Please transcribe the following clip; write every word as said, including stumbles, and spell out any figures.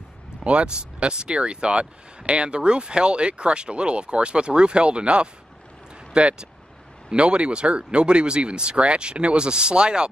Well, that's a scary thought. And the roof held, it crushed a little, of course, but the roof held enough that nobody was hurt. Nobody was even scratched, and it was a slide out.